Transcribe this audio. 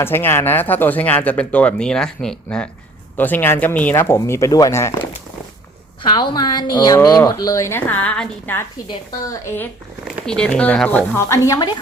ใช้งานนะ ถ้าตัวใช้งานจะเป็นตัวแบบนี้นะนี่นะฮะตัวใช้งานก็มีนะผมมีไปด้วยนะฮะ เพามาเนี่ย เออ มีหมดเลยนะคะ Adidas Predator X Predator นี่นะครับผม ตัวท็อป อันนี้ยังไม่ได้